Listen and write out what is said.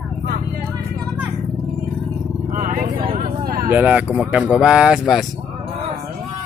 Biarlah aku makan kau, Bas, Bas.